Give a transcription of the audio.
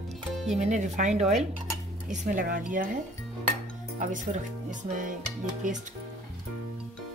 ये मैंने refined oil इसमें लगा लिया है। अब इसको इसमें ये पेस्ट।